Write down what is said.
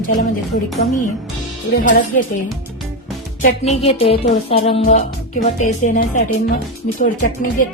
चमच्याला म्हणजे थोडी कमी आहे, थोडी हळद घेते, चटणी घेते. थोडासा रंग किंवा टेस्ट येण्यासाठी मग मी थोडी चटणी घेते.